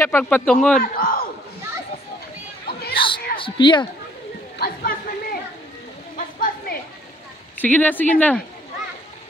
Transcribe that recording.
Pagpatungod. Sophia. Paspas man me. Paspas me. Sige na, sige na.